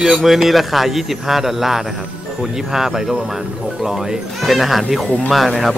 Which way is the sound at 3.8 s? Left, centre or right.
Centre.